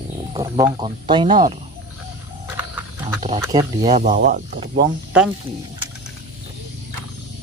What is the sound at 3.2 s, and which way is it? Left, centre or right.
Speech, centre.